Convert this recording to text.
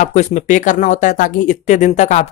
आपको इसमें पे करना होता है ताकि इतने दिन तक आप।